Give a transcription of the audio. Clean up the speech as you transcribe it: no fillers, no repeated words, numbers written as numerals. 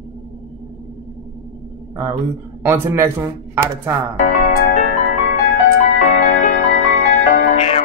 All right, we on to the next one. Out of time.